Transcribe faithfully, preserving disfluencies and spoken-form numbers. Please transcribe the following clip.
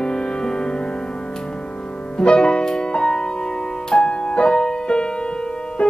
(no speech)